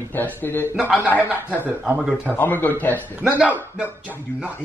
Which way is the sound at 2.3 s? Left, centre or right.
Left.